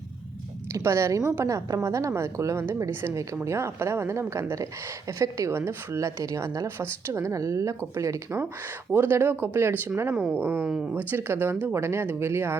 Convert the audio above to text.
இப்போ அதை ரிமூவ் பண்ண அப்புறமா தான் நம்ம அதுக்குள்ளே வந்து மெடிசன் வைக்க முடியும். அப்போ தான் வந்து நமக்கு அந்த எஃபெக்டிவ் வந்து ஃபுல்லாக தெரியும். அதனால் ஃபஸ்ட்டு வந்து நல்லா கொப்பளி அடிக்கணும். ஒரு தடவை கொப்பளி அடித்தோம்னா நம்ம வச்சுருக்கிறத வந்து உடனே அது வெளியே.